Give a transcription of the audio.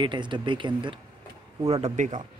Wait है इस डब्बे के अंदर, पूरा डब्बे का।